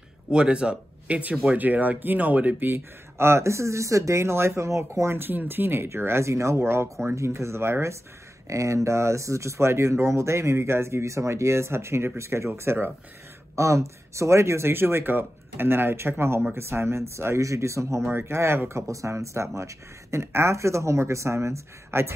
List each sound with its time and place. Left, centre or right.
0.3 s speech: centre; by 5.1 s right
5.1 s speech: right
8.5 s speech: right
13.6 s speech: right